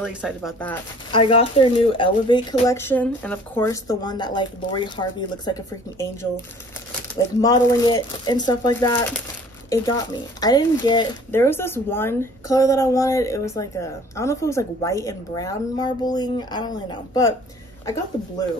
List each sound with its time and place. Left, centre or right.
0.0 s speech: centre
1.1 s speech: centre
7.4 s speech: centre